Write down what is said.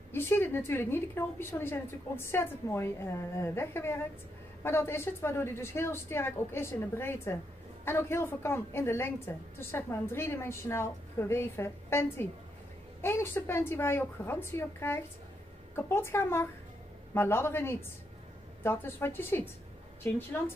Je ziet het natuurlijk niet, de knoopjes, want die zijn natuurlijk ontzettend mooi weggewerkt. Maar dat is het, waardoor die dus heel sterk ook is in de breedte. En ook heel veel kan in de lengte. Het is zeg maar een driedimensionaal geweven panty. Enigste panty waar je ook garantie op krijgt. Kapot gaan mag, maar ladderen niet. Dat is wat je ziet. Chincheland.